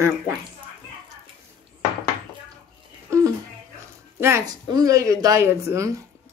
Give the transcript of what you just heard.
Akwa. Guys, I'm ready to diet.